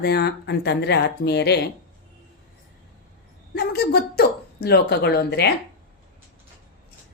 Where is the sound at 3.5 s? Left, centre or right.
Left.